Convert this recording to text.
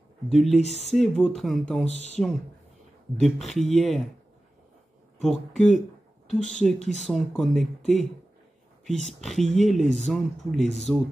De laisser votre intention de prière pour que tous ceux qui sont connectés puissent prier les uns pour les autres.